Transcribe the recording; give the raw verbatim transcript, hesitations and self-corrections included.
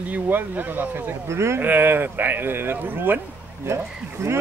Liv all zo gant ar c'hezeg? Brun. Euh, ben, euh, rouen. Ya.